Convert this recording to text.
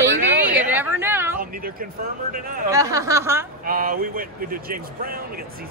Maybe, you never know. I'll neither confirm or deny. We did James Brown, we got ZZ.